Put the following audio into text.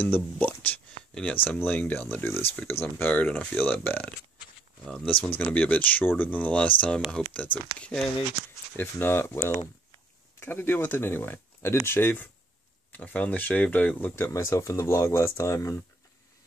In the butt. And yes, I'm laying down to do this because I'm tired and I feel that bad. This one's going to be a bit shorter than the last time. I hope that's okay. If not, well, gotta deal with it anyway. I did shave. I finally shaved. I looked at myself in the vlog last time and